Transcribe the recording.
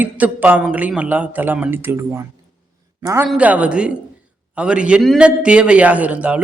அனைத்து பாவங்களையும் அல்லாஹ் தஆலா மன்னித்து விடுவான். நான்காவது, அவர் என்ன தேவையாக இருந்தாலும்.